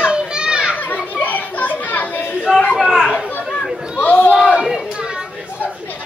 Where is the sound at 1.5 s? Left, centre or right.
Left.